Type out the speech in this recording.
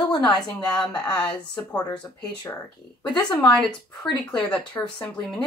Villainizing them as supporters of patriarchy. With this in mind, it's pretty clear that TERFs simply